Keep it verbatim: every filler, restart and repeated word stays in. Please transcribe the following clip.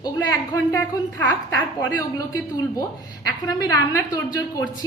ওগুলো এক ঘন্টা এখন থাক, তারপরে ওগুলোকে তুলবো। এখন আমি রান্নার তোড়জোড় করছি।